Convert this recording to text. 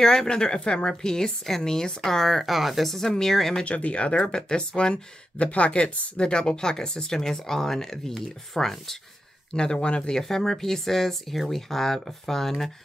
Here I have another ephemera piece, and these are, this is a mirror image of the other, but this one, the pockets, the double pocket system is on the front. Another one of the ephemera pieces. Here we have a fun